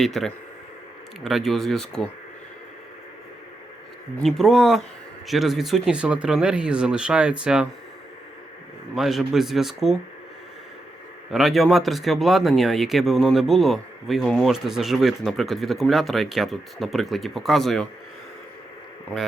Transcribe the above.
Репітери радіозв'язку. Дніпро через відсутність електроенергії залишається майже без зв'язку. Радіоаматорське обладнання, яке би воно не було, ви його можете заживити, наприклад, від акумулятора, як я тут на прикладі показую.